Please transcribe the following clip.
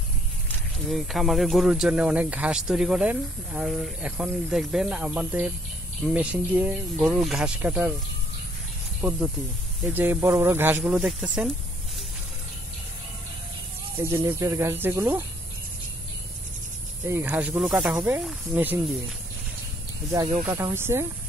এই খামারের গরুর জন্য অনেক ঘাস তৈরি করেন। আর এখন দেখবেন আমাদের মেশিন দিয়ে গরুর ঘাস কাটার পদ্ধতি। এই যে বড় বড় ঘাসগুলো দেখতেছেন, এই যে নেপিয়ার ঘাস যেগুলো, এই ঘাসগুলো কাটা হবে মেশিন দিয়ে। এই যে আগেও কাটা হয়েছে।